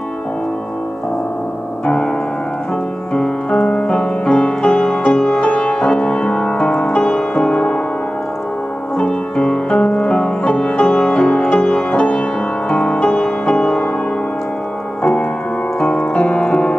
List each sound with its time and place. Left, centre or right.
3.2 s music: centre
8.9 s music: centre
15.8 s music: left